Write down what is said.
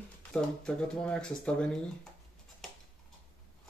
Takhle to mám nějak sestavený.